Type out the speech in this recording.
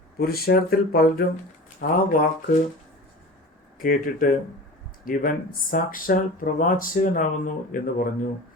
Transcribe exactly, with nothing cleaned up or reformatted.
പുരുഷാരത്തിൽ പലരും ആ വാക്ക് കേട്ടിട്ട് ഇവൻ സാക്ഷാൽ പ്രവാചകനാകുന്നു എന്ന് പറഞ്ഞു.